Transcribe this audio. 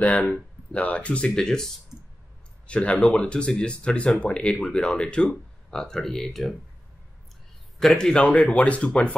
Than 2 sig digits, should have no more than 2 sig digits. 37.8 will be rounded to 38. Correctly rounded, what is 2.5?